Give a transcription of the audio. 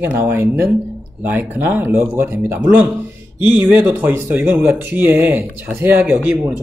나와 있는 like나 love가 됩니다. 물론 이 이외에도 더 있어. 이건 우리가 뒤에 자세하게 여기 부분을 좀.